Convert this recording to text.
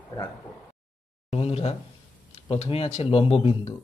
রাখব। বন্ধুরা, প্রথমে আছে লম্ববিন্দু।